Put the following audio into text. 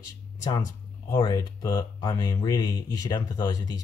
Which sounds horrid, but I mean, really, you should empathise with these.